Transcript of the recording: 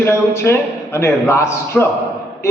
રહ્યું છે અને રાષ્ટ્ર.